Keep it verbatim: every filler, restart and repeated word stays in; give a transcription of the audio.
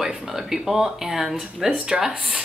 Away from other people, and this dress.